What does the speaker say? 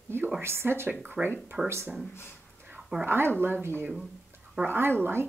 You are such a great person, or I love you, or I like